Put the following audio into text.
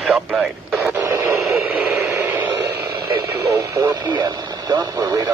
Night. At 2:04 p.m., Doppler radar.